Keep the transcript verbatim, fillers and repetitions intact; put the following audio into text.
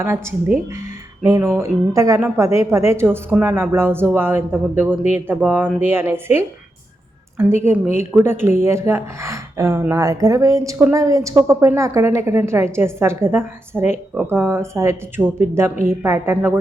నచ్చింది. నేను ఇంతగానో పదే పదే చూసుకున్నాను నా బ్లౌజు, వావ్ ఎంత ముద్దుగా ఉంది, ఎంత బాగుంది అనేసి. అందుకే మీకు కూడా క్లియర్గా నా దగ్గర వేయించుకున్నా వేయించుకోకపోయినా అక్కడైనా ఎక్కడైనా ట్రై చేస్తారు కదా. సరే ఒకసారి అయితే చూపిద్దాం ఈ ప్యాటర్న్లో కూడా.